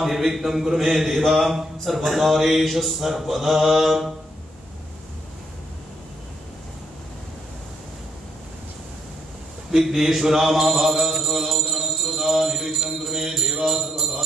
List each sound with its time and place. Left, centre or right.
0.0 s a man's voice: centre
2.6 s mantra: centre
9.7 s a man's voice: centre